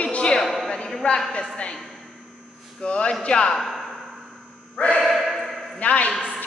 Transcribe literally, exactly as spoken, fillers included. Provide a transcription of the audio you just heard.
At you, ready to rock this thing. Good job. Break. Nice.